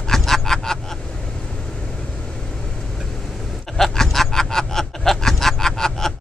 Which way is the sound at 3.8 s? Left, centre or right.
Centre.